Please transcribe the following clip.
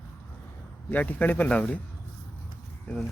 या ठिकाणी पण लावली. हे बघा.